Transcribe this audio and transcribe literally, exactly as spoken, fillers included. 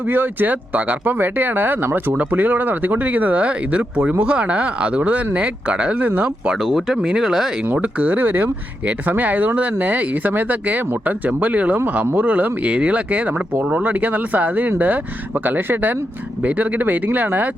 ഉപയോഗിച്ച് തകർപ്പൻ വേട്ടയാണ് നമ്മുടെ ചൂണ്ടപ്പുലികൾ ഇവിടെ നടത്തിക്കൊണ്ടിരിക്കുന്നത്. ഇതൊരു പൊഴിമുഖമാണ്. അതുകൊണ്ട് തന്നെ കടലിൽ നിന്നും പടുകൂറ്റൻ മീനുകൾ ഇങ്ങോട്ട് കയറി വരും. ഏറ്റ സമയം ആയതുകൊണ്ട് തന്നെ ഈ സമയത്തൊക്കെ മുട്ടൻ ചെമ്പല്ലികളും ഹമ്മൂറുകളും ഏരിയകളൊക്കെ നമ്മുടെ പോളറോളിൽ അടിക്കാൻ നല്ല സാധ്യതയുണ്ട്. അപ്പോൾ കലേഷേട്ടൻ ബെയ്റ്റ് ഇറക്കിയിട്ട് വെയിറ്റിങ്ങിലാണ്.